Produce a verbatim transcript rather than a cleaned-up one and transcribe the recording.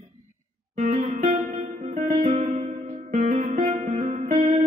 (no speech)